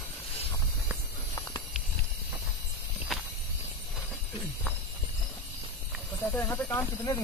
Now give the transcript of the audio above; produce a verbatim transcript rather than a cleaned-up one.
तो चाचा यहाँ पे काम कितने दिन?